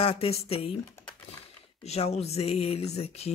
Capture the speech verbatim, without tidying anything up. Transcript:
Já testei, já usei eles aqui.